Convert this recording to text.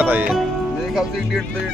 था ये? मेरे ख्याल से 1.5।